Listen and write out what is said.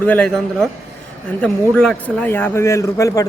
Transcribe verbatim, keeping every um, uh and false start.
వేల ఐదు వందలు, అంతే మూడు లక్షల యాభై వేల రూపాయలు పడుతుంది.